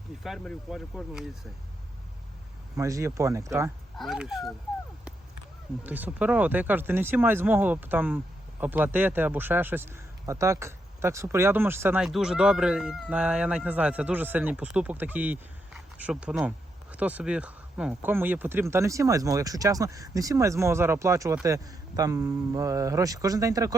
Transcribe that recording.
І фермерів майже кожного є це. Майже є поник, так? Майже всюди. Ну, то й суперово, та я кажу, ти не всі мають змогу там оплатити або ще щось. А так супер. Я думаю, що це навіть дуже добре. І я навіть не знаю, це дуже сильний поступок такий, щоб, ну, хто собі, ну, кому є потрібно. Та не всі мають змогу, якщо чесно, не всі мають змогу зараз оплачувати там гроші. Кожен день треба.